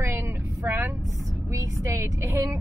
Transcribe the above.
In France, we stayed in